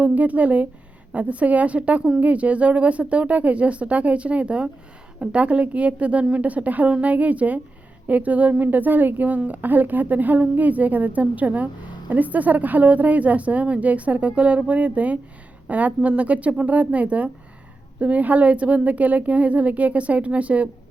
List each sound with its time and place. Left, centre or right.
0.0 s a woman's voice: right